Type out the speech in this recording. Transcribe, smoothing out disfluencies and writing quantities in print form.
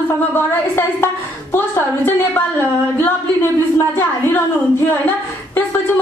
गर, यस्ता यस्ता पोस्टहरू चाहिँ नेपाल लभली नेप्लिसमा चाहिँ हालिरहनुहुन्थ्यो होइन। त्यसपछि।